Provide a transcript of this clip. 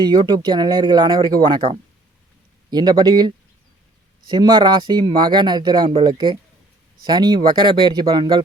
YouTube channel நேயர்கள் அனைவருக்கும் வணக்கம். இந்த பதிவில் சிம்ம ராசி மக நட்சத்திர அன்பர்களுக்கு சனி வக்கர பெயர்ச்சி பலன்கள்.